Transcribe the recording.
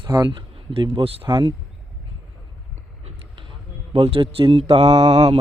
স্থান, দিব্য স্থান। বলছে চিন্তা।